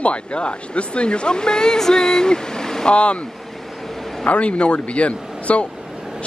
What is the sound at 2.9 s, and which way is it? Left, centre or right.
Speech, left.